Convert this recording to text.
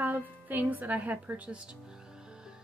Have things that I have purchased.